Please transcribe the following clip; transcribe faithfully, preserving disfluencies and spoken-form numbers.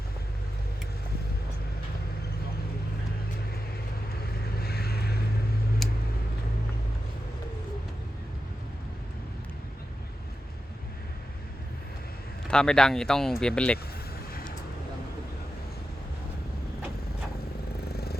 ถ้าไม่ดังนี่ต้องเปลี่ยนเป็นเหล็ก